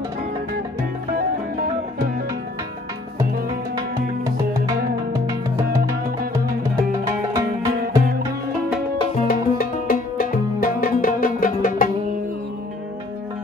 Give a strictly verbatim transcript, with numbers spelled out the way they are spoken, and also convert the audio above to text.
(no speech)